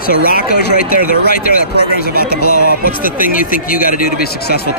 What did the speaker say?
So Rocco's right there. They're right there. That program's about to blow up. What's the thing you think you got to do to be successful?